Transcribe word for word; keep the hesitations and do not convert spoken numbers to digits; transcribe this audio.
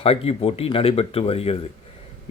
Hockey போட்டி நடைபெற்று வருகிறது.